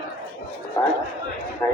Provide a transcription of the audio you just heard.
ไป